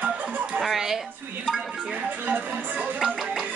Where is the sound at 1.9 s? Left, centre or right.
Right.